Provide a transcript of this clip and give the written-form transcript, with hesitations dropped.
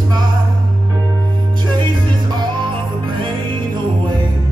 Smile chases all the pain away.